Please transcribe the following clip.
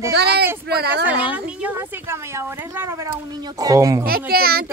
Dora la exploradora. Los niños así, cama, y ahora es raro ver a un niño que ¿Cómo? Es que antes.